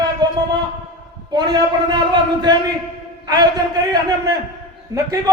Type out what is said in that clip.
ગામોમાં પાણી આપણને આલવાનું છે, એની આયોજન કરી અને અમને નક્કી.